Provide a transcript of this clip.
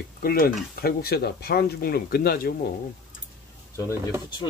끓는 칼국수에다 파 한 주먹 넣으면 끝나죠 뭐. 저는 이제 후추를.